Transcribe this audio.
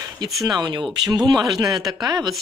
И цена у него, в общем, бумажная такая. Вот.